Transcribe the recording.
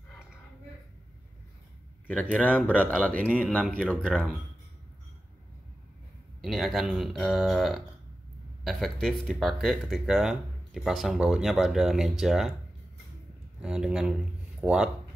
Kira-kira berat alat ini 6 kg. Ini akan efektif dipakai ketika dipasang bautnya pada meja dengan kuat.